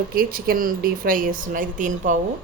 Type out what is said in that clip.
Chicken deep fry చేస్తున్నా. ఇది తీన్ పావు.